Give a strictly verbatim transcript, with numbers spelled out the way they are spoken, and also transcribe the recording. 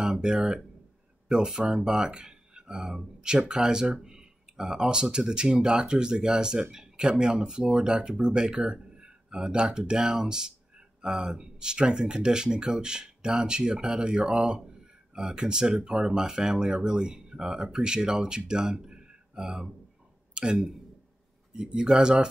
Barrett, Bill Fernbach, um, Chip Kaiser, uh, also to the team doctors, the guys that kept me on the floor, Doctor Brubaker, uh, Doctor Downs, uh, strength and conditioning coach Don Chiappetta. You're all uh, considered part of my family. I really uh, appreciate all that you've done. Um, and you guys are